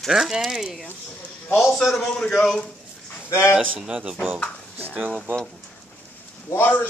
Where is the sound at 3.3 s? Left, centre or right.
Left.